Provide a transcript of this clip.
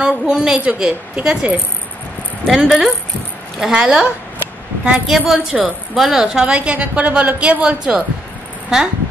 ওর ঘুম নেই চোখে, ঠিক আছে? তাই না ডলু? হ্যালো, হ্যাঁ কে বলছো বলো, সবাইকে এক এক করে বলো কে বলছো। হ্যাঁ।